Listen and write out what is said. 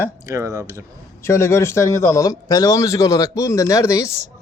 Evet abicim. Şöyle görüşlerinizi de alalım. Pehlivan Müzik olarak bugün de neredeyiz?